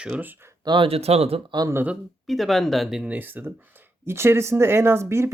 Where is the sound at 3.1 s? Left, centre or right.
Right.